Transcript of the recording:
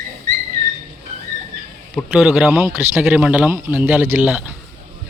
పుట్లూరు గ్రామం, కృష్ణగిరి మండలం, నంద్యాల జిల్లా.